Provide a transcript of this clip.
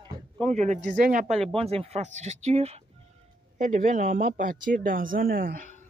Comme je le disais, il n'y a pas les bonnes infrastructures. Elle devait normalement partir dans un.